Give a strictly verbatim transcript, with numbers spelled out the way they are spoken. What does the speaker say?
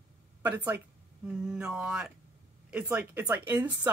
But it's like not, it's like, it's like inside.